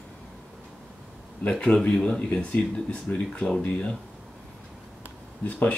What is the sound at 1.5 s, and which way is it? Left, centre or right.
Speech, left.